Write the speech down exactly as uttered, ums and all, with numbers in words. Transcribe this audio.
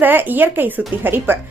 இயற்கை சுத்திகரிப்பு.